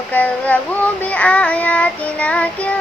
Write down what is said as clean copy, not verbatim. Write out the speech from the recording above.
وكذبوا بآياتنا.